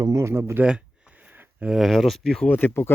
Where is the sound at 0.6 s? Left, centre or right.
Right.